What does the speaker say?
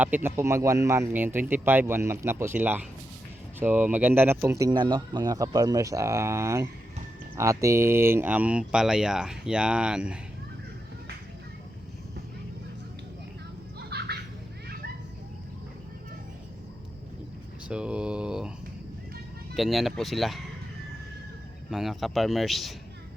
Malapit na po mag 1 month. Ngayon 25, 1 month na po sila. So maganda na pong tingnan, no, mga ka-farmers, ang ating ampalaya. Yan. So ganyan na po sila, mga ka-farmers.